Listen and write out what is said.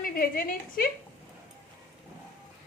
আমি ভেজে নিচ্ছি।